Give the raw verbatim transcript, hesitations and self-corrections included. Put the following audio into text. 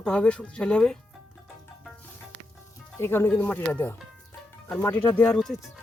হবে, শক্তিশালী হবে, এই কারণে কিন্তু মাটিটা দেওয়া। আর মাটিটা দেওয়ার উচিত।